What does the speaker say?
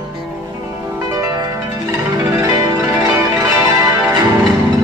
(no speech)